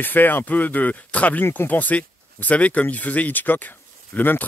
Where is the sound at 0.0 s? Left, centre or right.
Left.